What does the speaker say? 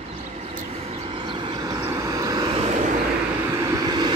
(no speech)